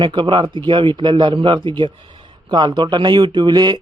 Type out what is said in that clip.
ഒക്കെ പ്രാർത്ഥിക്കുക, വീട്ടിലെല്ലാവരും പ്രാർത്ഥിക്കുക. കാലത്തോട്ട് തന്നെ യൂട്യൂബിൽ.